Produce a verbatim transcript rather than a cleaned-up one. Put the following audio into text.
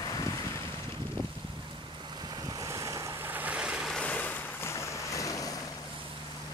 (no speech)